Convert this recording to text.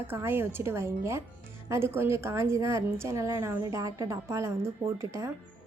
காய வச்சுட்டு வைங்க. அது கொஞ்சம் காஞ்சி தான் இருந்துச்சு. அதனால் நான் வந்து டேரெக்டாக டப்பாவில் வந்து போட்டுட்டேன்.